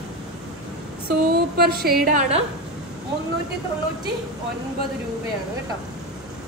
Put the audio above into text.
Super ഷെയ്ഡാണ്. 399 രൂപയാണ് കേട്ടോ.